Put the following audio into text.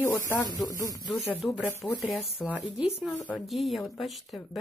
І отак дуже добре потрясла. І дійсно діє, от бачите,